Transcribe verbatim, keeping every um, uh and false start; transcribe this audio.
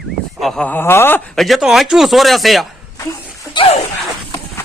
આહાહા, હજે તો આંચું સોરે છે.